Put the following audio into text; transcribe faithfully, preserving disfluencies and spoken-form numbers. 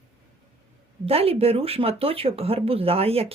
Далі беру шматочок гарбуза, який